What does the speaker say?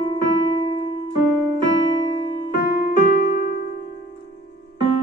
(no speech)